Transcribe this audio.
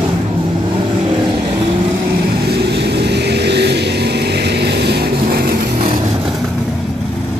(no speech)